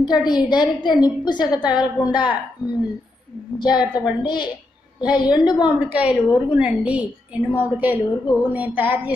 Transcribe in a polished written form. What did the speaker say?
ఇంకోటి డైరెక్ట్గా నిప్పు సెగ తగలకుండా జాగ్రత్త పడండి. ఎండు మామిడికాయలు ఒరుగునండి. ఎండు మామిడికాయలు ఒరుగు నేను తయారు చేసి.